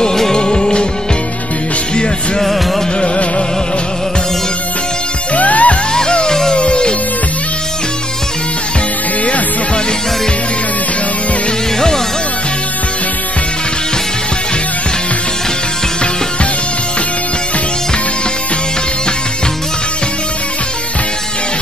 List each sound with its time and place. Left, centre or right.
0.1 s music: centre
0.4 s music: left
5.3 s music: left
5.9 s music: left
6.5 s music: left